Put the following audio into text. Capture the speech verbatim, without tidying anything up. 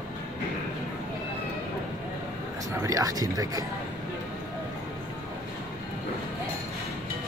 Erstmal über die acht hinweg.